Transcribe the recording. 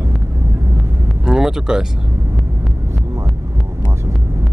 Не матюкайся. Снимай. О, Маша.